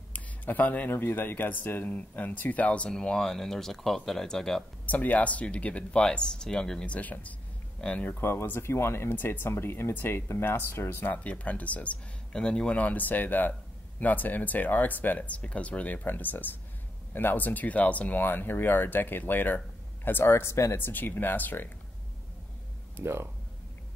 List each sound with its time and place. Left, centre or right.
0.1 s speech: left
4.8 s speech: left
8.0 s speech: left
11.2 s speech: centre; by 20.7 s left
20.7 s speech: left
22.9 s speech: right